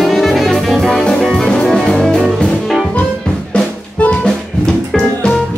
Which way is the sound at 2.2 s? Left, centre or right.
Centre.